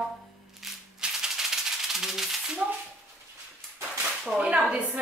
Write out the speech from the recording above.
Buonissimo. Poi.